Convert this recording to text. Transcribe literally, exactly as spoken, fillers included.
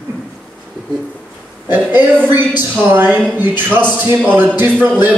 And every time you trust Him on a different level.